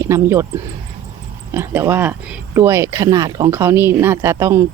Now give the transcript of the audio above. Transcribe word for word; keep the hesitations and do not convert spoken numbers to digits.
น้ำหยด แต่ว่าด้วยขนาดของเขานี่น่าจะต้อง